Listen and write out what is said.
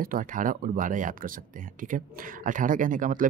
तो 18 और 12 याद कर सकते हैं, ठीक है। 18 कहने का मतलब।